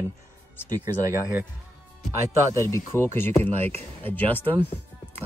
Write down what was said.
Speakers that I got here. I thought that'd be cool because you can like adjust them.